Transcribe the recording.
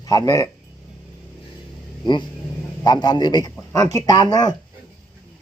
ทันไหมเนี่ย ตามทันดิไปห้ามคิดตามนะ